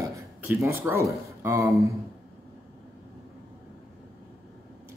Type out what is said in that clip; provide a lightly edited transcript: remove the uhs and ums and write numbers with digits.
Keep on scrolling.